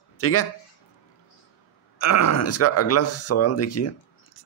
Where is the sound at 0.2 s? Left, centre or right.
Left.